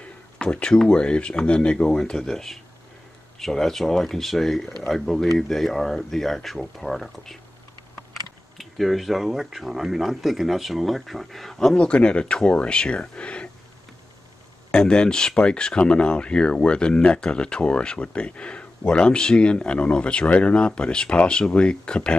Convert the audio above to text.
For two waves, and then they go into this. So that's all I can say. I believe they are the actual particles. There's that electron. I mean, I'm thinking that's an electron. I'm looking at a torus here. And then spikes coming out here where the neck of the torus would be. What I'm seeing, I don't know if it's right or not, but it's possibly